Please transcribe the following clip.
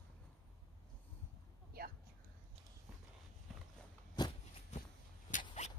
Yuck.